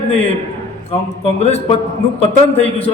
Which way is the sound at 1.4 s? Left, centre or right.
Left.